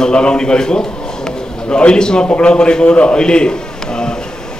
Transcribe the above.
लगाउने गरेको र अहिलेसम्म पक्राउ परेको र अहिले।